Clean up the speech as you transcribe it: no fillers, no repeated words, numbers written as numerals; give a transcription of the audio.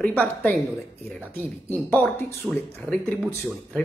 ripartendone i relativi importi sulle retribuzioni